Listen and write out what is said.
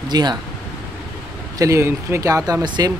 जी हाँ, चलिए इसमें क्या आता है, मैं सेम।